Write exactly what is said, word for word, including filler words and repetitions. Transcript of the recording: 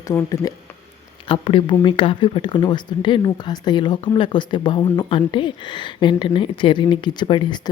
ఉంటుంది. అప్పుడే భూమి కాఫీ పట్టుకుని వస్తుంటే, నువ్వు కాస్త ఈ లోకంలోకి వస్తే బాగుండు అంటే వెంటనే చెర్రీని గిచ్చి పడేస్తుంది.